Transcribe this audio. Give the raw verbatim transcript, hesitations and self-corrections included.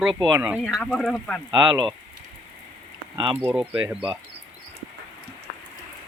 રોપવાનો. અહીંયા આંબો રોપવાનો. હાલો, આંબો રોપે હે બા.